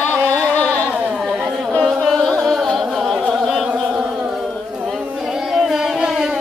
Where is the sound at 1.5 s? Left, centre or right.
Centre.